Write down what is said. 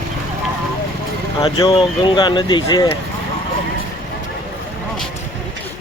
આ જો ગંગા નદી છે.